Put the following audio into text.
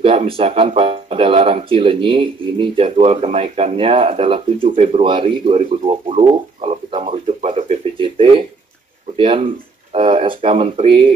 Misalkan pada Larang Cileunyi, ini jadwal kenaikannya adalah 7 Februari 2020 kalau kita merujuk pada PPJT. Kemudian SK Menteri